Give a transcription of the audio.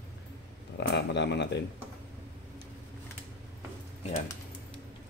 Para malaman natin. Ayan.